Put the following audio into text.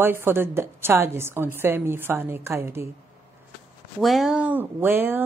Further charges on Femi Fani-Kayode. Well.